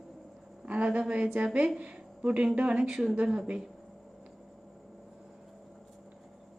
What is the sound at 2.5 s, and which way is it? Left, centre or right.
Speech, right.